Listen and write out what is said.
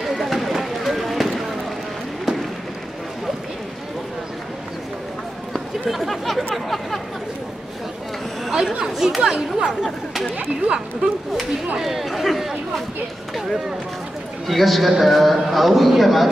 東方碧山。